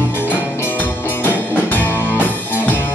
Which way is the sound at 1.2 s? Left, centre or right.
Left.